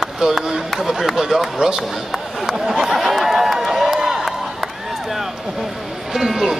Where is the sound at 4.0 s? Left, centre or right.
Centre.